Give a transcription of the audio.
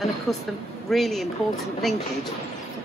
And of course the really important linkage.